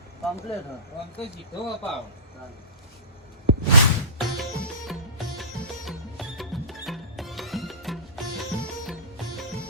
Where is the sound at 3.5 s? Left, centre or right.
Right.